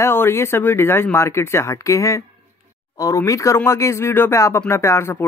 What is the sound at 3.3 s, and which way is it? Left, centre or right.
Speech, left.